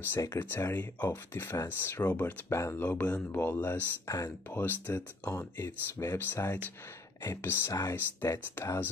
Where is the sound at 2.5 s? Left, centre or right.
Left.